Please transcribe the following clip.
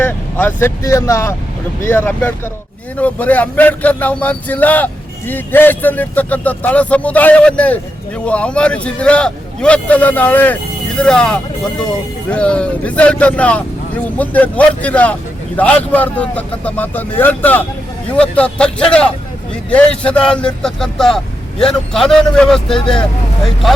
ಆ ಶಕ್ತಿಯನ್ನ ಬಿ.ಆರ್. ಅಂಬೇಡ್ಕರ್. ನೀನು ಬರೀ ಅಂಬೇಡ್ಕರ್ನ ಅವಮಾನಿಸಿಲ್ಲ, ಈ ದೇಶದಲ್ಲಿರ್ತಕ್ಕಂಥ ತಳ ಸಮುದಾಯವನ್ನೇ ನೀವು ಅವಮಾನಿಸಿದಿರ. ಇವತ್ತಲ್ಲ ನಾಳೆ ಇದರ ಒಂದು ರಿಸಲ್ಟ್ ಅನ್ನ ನೀವು ಮುಂದೆ ನೋಡ್ತೀರಾ. ಇದಾಗಬಾರ್ದು ಅಂತಕ್ಕಂಥ ಮಾತನ್ನು ಹೇಳ್ತಾ, ಇವತ್ತ ತಕ್ಷಣ ಈ ದೇಶದಲ್ಲಿರ್ತಕ್ಕಂಥ ಏನು ಕಾನೂನು ವ್ಯವಸ್ಥೆ ಇದೆ, ಈ.